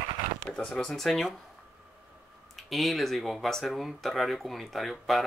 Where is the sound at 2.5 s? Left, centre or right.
Centre.